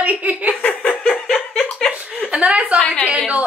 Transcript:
And then I saw the candle